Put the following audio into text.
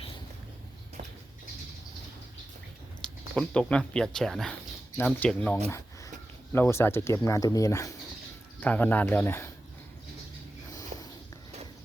ฝนตกนะเปียกแฉะนะน้ำเจิ่งนองนะ เราอุตส่าห์จะเก็บงานตรงนี้นะ ค้างเขานานแล้วเนี่ย